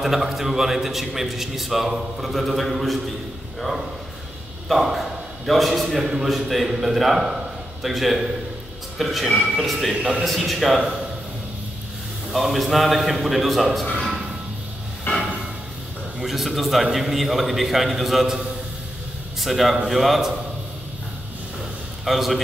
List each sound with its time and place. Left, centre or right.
0.0 s a man's voice: centre
4.6 s a man's voice: centre
12.3 s a man's voice: centre
15.1 s a sound: left
16.2 s a man's voice: centre
19.4 s a man's voice: centre
22.0 s a man's voice: centre